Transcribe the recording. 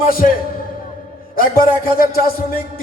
মাসে একবার 1000 চা শ্রমিক।